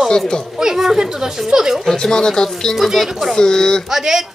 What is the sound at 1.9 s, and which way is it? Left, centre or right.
Speech, centre.